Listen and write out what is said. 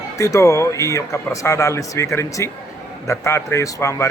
భక్తితో ఈ యొక్క ప్రసాదాల్ని స్వీకరించి దత్తాత్రేయ స్వామి వారి.